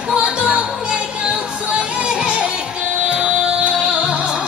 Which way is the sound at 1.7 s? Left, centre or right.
Right.